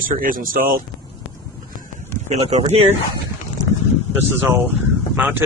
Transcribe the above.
Is installed. If we look over here, this is all mounted.